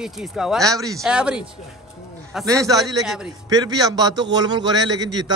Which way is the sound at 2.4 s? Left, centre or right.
Centre.